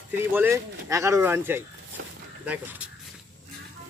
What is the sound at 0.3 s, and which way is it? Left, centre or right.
Speech, centre.